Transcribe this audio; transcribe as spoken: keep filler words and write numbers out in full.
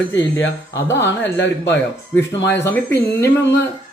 ചെയ്യില്ല. അതാണ് എല്ലാവർക്കും ഭയം. വിഷ്ണുമായ സ്വാമി പിന്നെയും ഒന്ന്.